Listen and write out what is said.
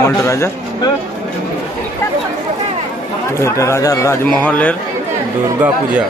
রাজা, এটা রাজার রাজমহলের দুর্গা পূজা।